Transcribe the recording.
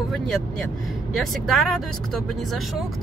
Нет, нет. Я всегда радуюсь, кто бы ни зашел,